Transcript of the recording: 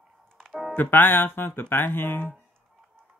Goodbye, Alpha. Goodbye, Harry.